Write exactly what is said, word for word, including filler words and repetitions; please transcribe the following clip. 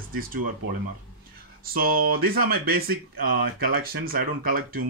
These two are polymer. So these are my basic uh, collections. I don't collect too